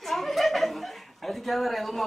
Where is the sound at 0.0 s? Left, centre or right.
Centre.